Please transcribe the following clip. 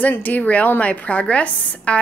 Doesn't derail my progress.